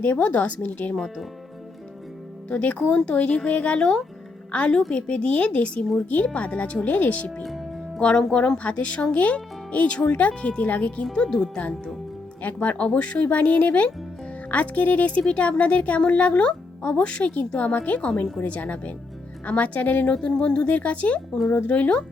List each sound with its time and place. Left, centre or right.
0.0 s speech: left
0.9 s speech: centre
2.5 s speech: left
4.5 s speech: left
7.9 s speech: left
11.0 s speech: centre
12.4 s speech: left
20.1 s speech: left